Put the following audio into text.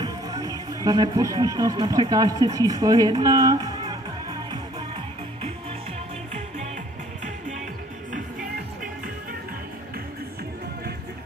Za neposlušnost na překážce číslo 1.